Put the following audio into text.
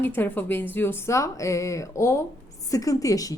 Hangi tarafa benziyorsa o sıkıntı yaşayacak.